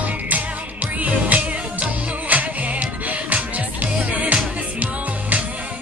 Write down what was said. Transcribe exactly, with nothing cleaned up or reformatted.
Down, breathe in, don't move ahead. I'm just living in this moment.